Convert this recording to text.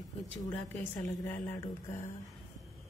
देखो चूड़ा कैसा लग रहा है लाडू का।